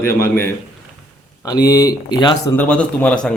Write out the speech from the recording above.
या मागण्या आहेत आणि ह्या संदर्भातच तुम्हाला सांग.